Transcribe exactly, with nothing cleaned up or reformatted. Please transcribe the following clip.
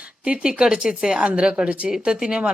ती तिकडचीच आहे, आंध्रकडची. तर तिने मला.